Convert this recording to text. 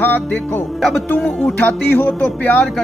देखो, जब तुम उठाती हो तो प्यार।